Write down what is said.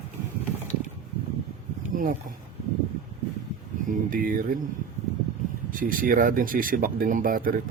Nako. Hindi rin. Sisira din, sisibak din ng battery.